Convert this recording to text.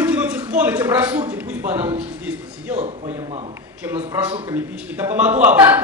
Выкинуть их вон, эти брошюрки. Пусть бы она лучше здесь посидела, твоя мама, чем нас брошюрками пичкать, да помогла бы.